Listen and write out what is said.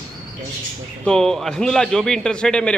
तो अल्हम्दुलिल्लाह जो भी इंटरेस्टेड है मेरे।